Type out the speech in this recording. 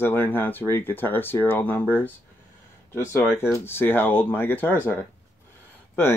I learned how to read guitar serial numbers just so I could see how old my guitars are. But